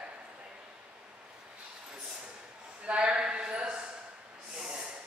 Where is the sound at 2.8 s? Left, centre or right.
Right.